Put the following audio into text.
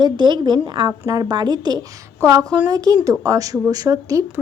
দেখবেন আপনার বাড়িতে কখনোই কিন্তু অশুভ শক্তি।